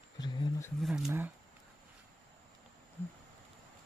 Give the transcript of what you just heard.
Pero ya no se mira nada.